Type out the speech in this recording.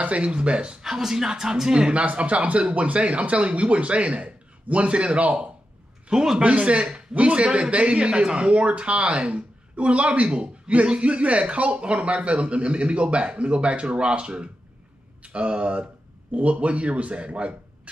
Saying he was the best. How was he not top 10? We were not, I'm telling you, we wasn't saying that. I'm telling you, we weren't saying that. Wasn't saying that at all. Who was better? We said that they needed more time. It was a lot of people. You had Coach. Hold on, matter of fact, let me go back. Let me go back to the roster. What year was that? Like